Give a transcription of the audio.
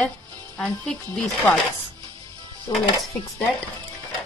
And fix these parts. So let's fix that.